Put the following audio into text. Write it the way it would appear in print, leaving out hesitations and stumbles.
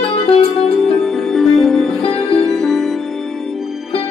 (no speech)